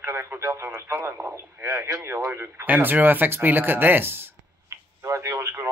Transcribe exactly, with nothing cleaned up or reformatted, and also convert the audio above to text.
Echo Delta returning. Yeah, hear me loud and clear. M zero F X B, look at this. No idea what's going on.